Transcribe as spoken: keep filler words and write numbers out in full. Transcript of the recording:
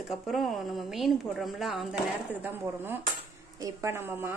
அதுக்கப்புறம் நம்ம மீன் போடுறோம்ல, அந்த நேரத்துக்கு தான் போடணும். இப்போ நம்ம மா.